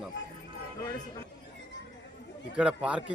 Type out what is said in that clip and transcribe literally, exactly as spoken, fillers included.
ఇక్కడ పార్కింగ్.